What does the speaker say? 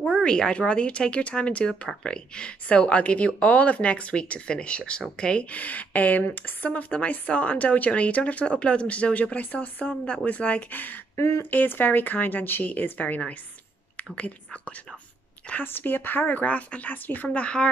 Worry, I'd rather you take your time and do it properly. So I'll give you all of next week to finish it, okay? Some of them I saw on Dojo. Now you don't have to upload them to Dojo, but I saw some that was like, is very kind and she is very nice. Okay, that's not good enough. It has to be a paragraph and it has to be from the heart.